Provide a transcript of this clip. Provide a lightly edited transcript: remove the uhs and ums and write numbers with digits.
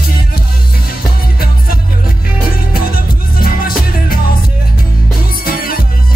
Qu'ils veulent, c'est qu'une fois qui ferme sa gueule. Une fois de plus, la machine est lancée. Tout ce qu'ils veulent.